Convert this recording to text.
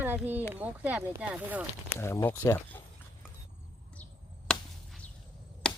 นาทีหมกแซ่บเลยจ้าพี่น้อง หมกแซ่บ